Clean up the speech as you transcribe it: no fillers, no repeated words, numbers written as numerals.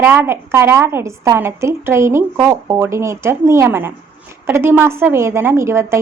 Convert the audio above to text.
കരാറടിസ്ഥാനത്തിൽ training coordinator നിയമനം. പ്രതിമാസ വേതനം.